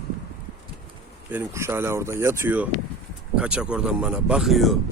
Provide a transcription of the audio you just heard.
Benim kuş hala orada yatıyor. Kaçak oradan bana bakıyor.